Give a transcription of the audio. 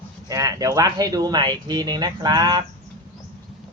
นะเดี๋ยววัดให้ดูใหม่อีกทีหนึ่งนะครับ